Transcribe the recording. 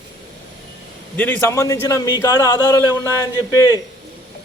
దీనికి సంబంధించిన మీ కాడ ఆధారాలే ఉన్నాయని చెప్పి.